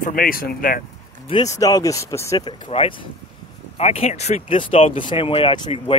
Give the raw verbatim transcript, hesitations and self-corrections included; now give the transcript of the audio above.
Information that this dog is specific, right? I can't treat this dog the same way I treat Wade.